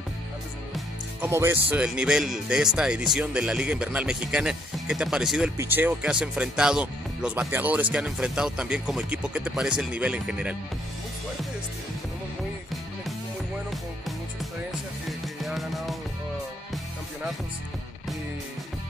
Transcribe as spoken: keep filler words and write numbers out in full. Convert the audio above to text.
Antes de mí. ¿Cómo ves el nivel de esta edición de la Liga Invernal Mexicana? ¿Qué te ha parecido el picheo que has enfrentado, los bateadores que han enfrentado también como equipo? ¿Qué te parece el nivel en general? Muy fuerte, este, tenemos muy, un equipo muy bueno con, con mucha experiencia que, que ya ha ganado uh, campeonatos y